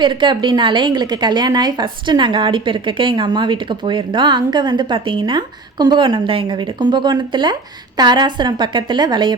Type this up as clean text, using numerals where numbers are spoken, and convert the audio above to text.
பெருக்கு அப்படின்னாலே எங்களுக்கு கல்யாணம் ஆகி ஃபஸ்ட்டு நாங்கள் ஆடிப்பெருக்குக்கு எங்கள் அம்மா வீட்டுக்கு போயிருந்தோம். அங்கே வந்து பார்த்திங்கன்னா கும்பகோணம் தான் எங்கள் வீடு. கும்பகோணத்தில் தாராசுரம் பக்கத்தில் வளைய.